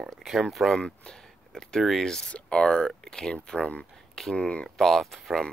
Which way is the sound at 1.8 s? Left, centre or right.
Centre.